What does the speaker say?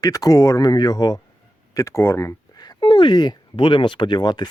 Підкормимо його. Підкормимо. Ну і будемо сподіватися.